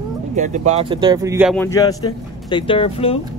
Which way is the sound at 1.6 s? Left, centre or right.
Centre.